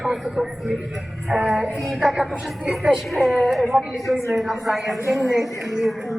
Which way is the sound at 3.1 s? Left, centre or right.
Centre.